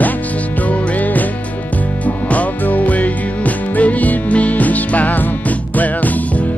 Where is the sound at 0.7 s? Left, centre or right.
Left.